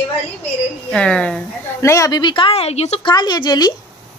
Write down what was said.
वाली मेरे लिए. हाँ. नहीं, अभी भी कहाँ है यूसुफ? खा लिए जेली.